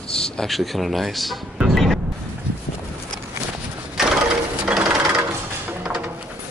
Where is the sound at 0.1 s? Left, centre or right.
Centre.